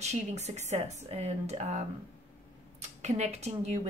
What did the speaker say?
Achieving success and connecting you with